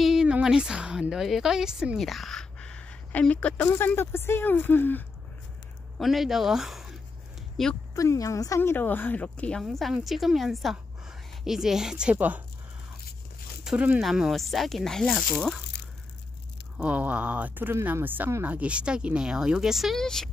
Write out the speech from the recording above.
농원에서 놀고 있습니다. 할미꽃 동산도 보세요. 오늘도 6분 영상으로 이렇게 영상 찍으면서 이제 제법 두릅나무 싹이 날라고 두릅나무 싹 나기 시작이네요. 요게 순식.